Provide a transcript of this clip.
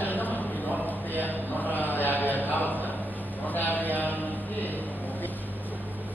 మనకి 156 కావాలి సార్. 156 నుంచి.